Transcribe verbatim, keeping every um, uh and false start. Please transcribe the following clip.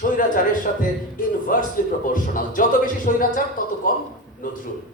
স্বৈরাচারের সাথে inversely proportional. যত বেশি স্বৈরাচার তত কম নজরুল।